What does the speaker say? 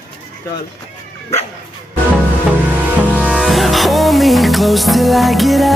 चल। Hold me close till I get up.